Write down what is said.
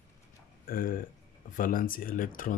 Valence electron.